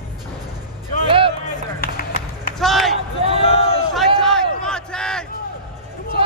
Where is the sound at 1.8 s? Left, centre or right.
Left.